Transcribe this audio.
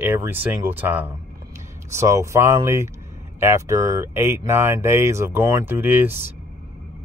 Every single time. So finally, after 8-9 days of going through this,